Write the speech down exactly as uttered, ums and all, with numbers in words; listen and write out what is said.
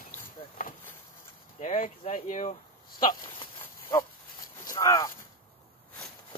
Derek, is that you? Stop! Oh. Ah.